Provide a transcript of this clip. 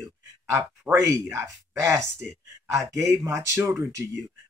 I prayed. I fasted. I gave my children to you.